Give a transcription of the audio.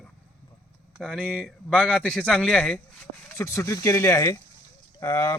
आणि बाग अतिशय चांगली आहे, सुटसुटीत केलेली आहे.